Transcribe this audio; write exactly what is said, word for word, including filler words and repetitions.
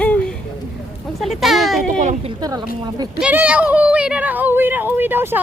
Magsalita. Tutok walang filter, alam mo walang filter. Hindi na, uuwi na na, uuwi na, uwi daw siya.